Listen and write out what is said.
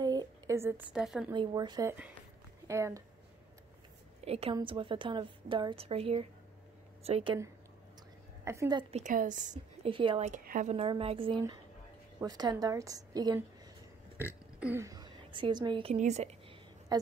Is it's definitely worth it, and it comes with a ton of darts right here, so you can, I think that's because if you like have another magazine with 10 darts, you can, excuse me, you can use it as